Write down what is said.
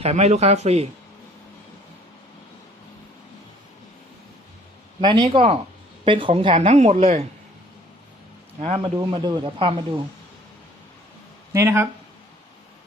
แถมให้ลูกค้าฟรี ในนี้ก็เป็นของแถมทั้งหมดเลย มาดูมาดูเดี๋ยวพามาดู นี่นะครับ